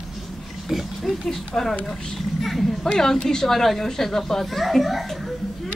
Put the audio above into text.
Ő kis aranyos. Olyan kis aranyos ez a Patrik.